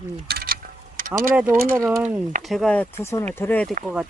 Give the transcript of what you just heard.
아무래도 오늘은 제가 두 손을 들어야 될 것 같아요.